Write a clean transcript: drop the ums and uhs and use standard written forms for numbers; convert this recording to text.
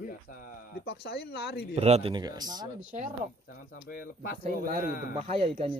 Dipaksain lari dia. Berat ini guys. Makanya diserok. Jangan sampai lepas lari, berbahaya ikannya.